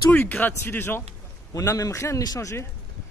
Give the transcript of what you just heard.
Tout est gratuit les gens. On n'a même rien échangé.